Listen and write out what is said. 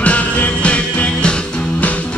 Tick, tick, tick.